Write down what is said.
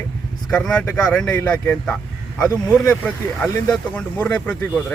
ಕರ್ನಾಟಕ ಅರಣ್ಯ ಇಲಾಖೆ ಅಂತ. ಅದು ಮೂರನೇ ಪ್ರತಿ ಅಲ್ಲಿಂದ ತಗೊಂಡು ಮೂರನೇ ಪ್ರತಿಗೆ ಹೋದ್ರೆ.